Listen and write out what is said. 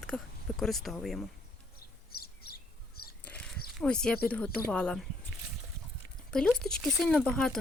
Використовуємо. Ось я підготувала пелюсточки, сильно багато.